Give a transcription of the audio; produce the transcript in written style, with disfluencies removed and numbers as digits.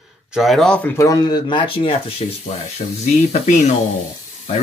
Dry it off and put on the matching aftershave splash of Z Pepino by